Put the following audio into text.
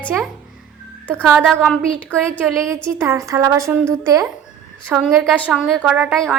তো খাওয়া দাওয়া কমপ্লিট করে চলে গেছি থালা বাসন ধুতে। সঙ্গের কাজ সঙ্গে করাটাই।